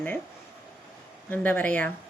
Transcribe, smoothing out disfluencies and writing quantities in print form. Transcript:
എന്താ പറയുക?